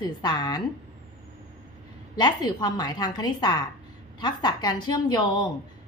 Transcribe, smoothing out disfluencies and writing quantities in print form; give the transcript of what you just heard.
สื่อสาร และสื่อความหมายทางคณิตศาสตร์ ทักษะการเชื่อมโยง